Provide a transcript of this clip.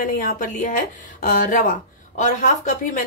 मैंने यहाँ पर लिया है रवा और हाफ कप ही मैंने।